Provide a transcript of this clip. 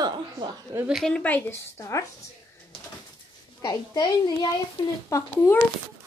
Wacht, we beginnen bij de start. Kijk, Teun, doe jij even het parcours.